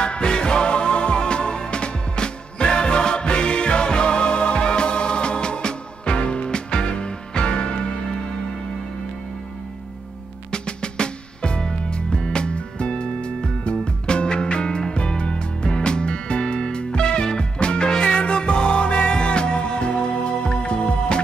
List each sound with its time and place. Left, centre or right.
0.0 s music: left
10.5 s music: left